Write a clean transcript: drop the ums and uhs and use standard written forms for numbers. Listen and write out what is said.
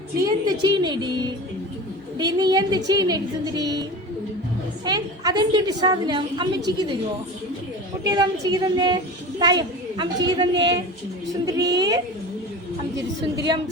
നീ എന്ത് ചെയ്യണേടി? ഡി, നീ എന്ത് ചെയ്യണേടി സുന്ദരി? അതെന്തിട്ട് സാധനം? അമ്മച്ചിക്ക് തരുമോ? കുട്ടിയത് അമ്മച്ചിക്ക് തന്നെ തായോ, അമ്മച്ചിക്ക് തന്നെ. സുന്ദരി, അമ്മച്ചി, സുന്ദരി അമ്മച്ചി.